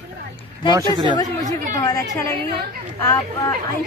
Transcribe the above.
बहुत शुक्रिया। मुझे भी बहुत अच्छा लगी है। आप।